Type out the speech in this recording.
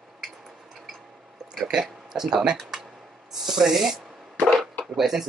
이렇게 하신 다음에 스프레이 그리고 에센스.